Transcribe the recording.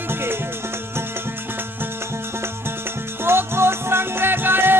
के। को को संग गए।